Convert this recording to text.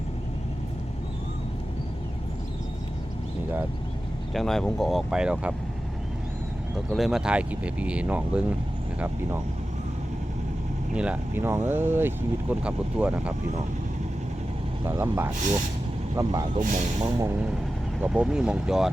นี่ก็ จักหน่อยผมก็ออกไปแล้วครับ ก็เลยมาถ่ายคลิปให้พี่ให้น้องเบิ่งนะครับ พี่น้อง นี่แหละพี่น้องเอ้ยชีวิตคนขับรถทัวร์นะครับ พี่น้อง ก็ลำบากอยู่ ลำบากตรงหมองบางหมองก็บ่มีหมองจอด